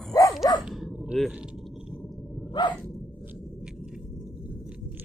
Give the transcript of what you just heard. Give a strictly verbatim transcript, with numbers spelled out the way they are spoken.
Ugh.